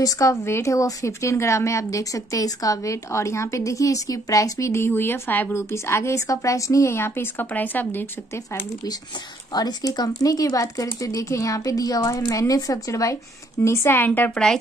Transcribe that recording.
इसका वेट है वो 15 ग्राम है, आप देख सकते हैं इसका वेट। और यहाँ पे देखिए इसकी प्राइस भी दी हुई है 5 रुपीज़। आगे इसका प्राइस नहीं है, यहाँ पे इसका प्राइस आप देख सकते हैं 5 रुपीज़। और इसकी कंपनी की बात करें तो देखिए यहाँ पे दिया हुआ है manufacture by Nisha enterprise.